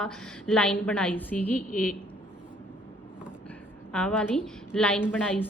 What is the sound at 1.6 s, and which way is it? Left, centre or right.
Speech, left.